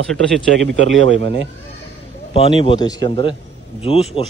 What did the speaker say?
Litre से check भी कर लिया भाई मैंने, पानी बहुत है इसके अंदर, जूस और।